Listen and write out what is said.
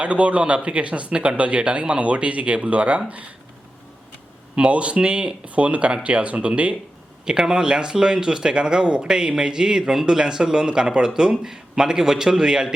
Card బోర్డ్లో ఉన్న అప్లికేషన్స్ని control చేయడానికి మనం OTG cable ద్వారా మౌస్ని ఫోన్ కనెక్ట్ చేయాల్సి ఉంటుంది. ఇక్కడ మనం లెన్స్లో చూస్తే కనుక ఒకటే ఇమేజ్ రెండు లెన్సుల్లోనూ కనపడుతూ మనకి వర్చువల్ రియాలిటీ.